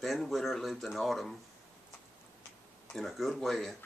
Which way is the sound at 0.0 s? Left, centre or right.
Centre.